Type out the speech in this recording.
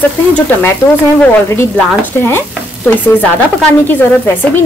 सकते हैं जो टमाटोज हैं वो ऑलरेडी ब्लांच्ड हैं, तो इसे ज़्यादा पकाने की ज़रूरत वैसे भी।